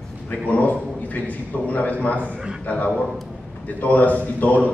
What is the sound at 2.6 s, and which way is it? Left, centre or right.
A man's voice, left.